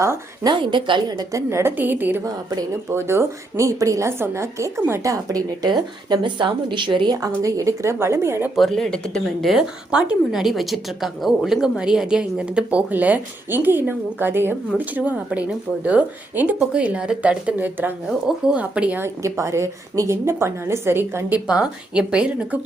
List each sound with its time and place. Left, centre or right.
0.4 s speech: right
1.0 s a woman's voice: right
1.7 s speech: right
2.2 s a woman's voice: right
2.9 s a woman's voice: right
5.6 s speech: right
7.1 s a woman's voice: right
8.5 s speech: centre
18.9 s a woman's voice: right
21.4 s speech: centre